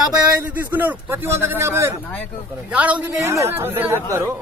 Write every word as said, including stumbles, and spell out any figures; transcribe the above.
యాభై వేలు తీసుకున్నారు ప్రతి వాళ్ళ దగ్గర యాభై వేలు. యాడ ఉంది నీ ఇల్లు? అందరు చెప్తారు.